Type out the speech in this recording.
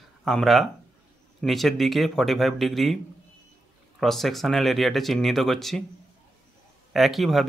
আমরা নিচের দিকে 45 degree cross sectional এরিয়াটা চিহ্নিত করছি। একইভাবে।